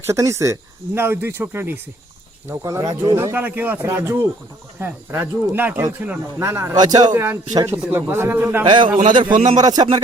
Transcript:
একসাথে নিছে? না, ওই দুই ছোকরা নিছে। নৌকালা কেউ আছে? রাজু। হ্যাঁ। রাজু। না, কেউ ছিল না। না না। আচ্ছা, 60-70 লাখ বলছে। হ্যাঁ, ওনাদের ফোন নাম্বার আছে আপনার?